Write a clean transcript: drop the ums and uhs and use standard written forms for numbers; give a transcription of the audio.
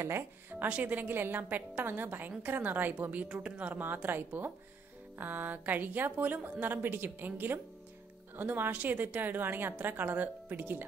Wash ചെയ്തില്ലെങ്കിൽ എല്ലാം പെട്ടെന്നങ്ങ് ഭയങ്കര നിറമായി പോകും. ബീട്രൂട്ടിന്റെ നിറം മാത്രമായി പോകും. കഴുകിയാൽ പോലും നിറം പിടിക്കും, എങ്കിലും ഒന്ന് വാഷ് ചെയ്തിട്ട് ഇടുവാണെങ്കിൽ അത്ര കളറ് പിടിക്കില്ല.